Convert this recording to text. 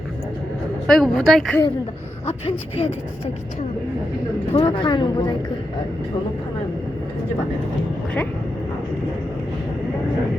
아, 이거 모자이크 해야 된다. 아, 편집해야 돼. 진짜 귀찮아. 번호판 모자이크. 아, 번호판은 편집 안 해도 돼. 그래?